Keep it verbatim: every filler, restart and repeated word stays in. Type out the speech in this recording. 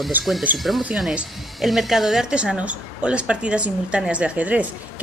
Descuentos y promociones, el mercado de artesanos o las partidas simultáneas de ajedrez.